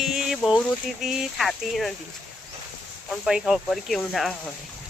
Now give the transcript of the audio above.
બહુ રોતી હતી, ખાતી નથી, પણ પછી ખબર પડી કે એવું ના હોય.